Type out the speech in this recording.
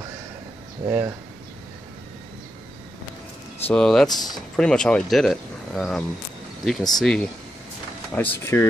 Yeah. So that's pretty much how I did it. You can see I secured.